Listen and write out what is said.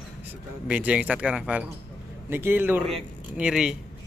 Benjing start karnaval. Niki lur ngiri.